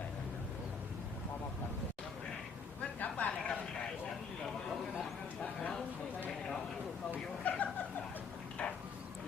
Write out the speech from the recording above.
มันกลับบ้านแล้ว